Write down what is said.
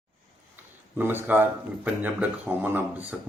नमस्कार, मी पंजाब डख हवामान अभ्यासक.